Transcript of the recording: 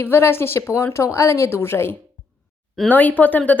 Wyraźnie się połączą, ale nie dłużej. No i potem dodajemy.